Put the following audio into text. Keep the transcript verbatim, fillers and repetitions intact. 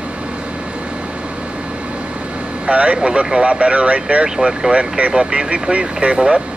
All right, we're looking a lot better right there, so let's go ahead and cable up easy, please. Cable up.